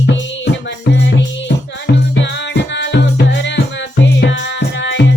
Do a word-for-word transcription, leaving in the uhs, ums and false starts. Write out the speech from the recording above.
دین مننی، سانوں جان نالوں دھرم پیارا۔